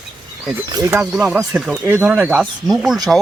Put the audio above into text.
এই যে এই গাছগুলো আমরা সেল করবো। এই ধরনের গাছ মুকুল সহ।